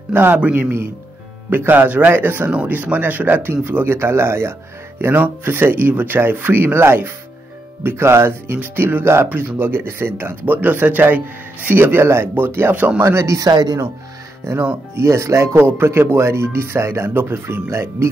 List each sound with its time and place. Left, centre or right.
0.1 s speech: right
9.3 s speech: right
12.7 s speech: right
13.0 s speech: right
14.4 s speech: right
15.5 s speech: right